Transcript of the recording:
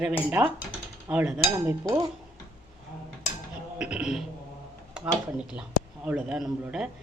வேண்டாம். அவ்வளோதான். நம்ம இப்போது ஆஃப் பண்ணிக்கலாம். அவ்வளோதான் நம்மளோட.